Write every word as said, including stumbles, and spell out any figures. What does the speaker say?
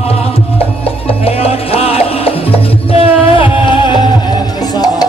(no speech)